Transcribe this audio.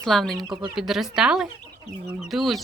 Славненько попідростали. Дуже.